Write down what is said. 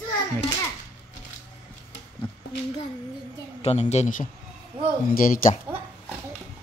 Cho nws nce nws seb, nce li cas.